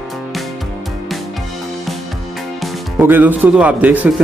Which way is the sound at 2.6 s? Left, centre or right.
Centre.